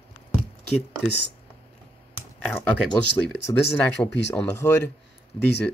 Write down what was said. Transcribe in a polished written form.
Get this out. Okay, we'll just leave it. So this is an actual piece on the hood. These